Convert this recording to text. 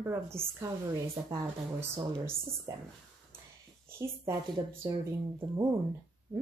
Of discoveries about our solar system. He started observing the moon.